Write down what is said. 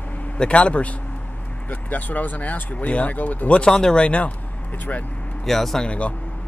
The calipers. That's what I was going to ask you. What do you want to go with? What's on there right now? It's red. Yeah, that's not going to go.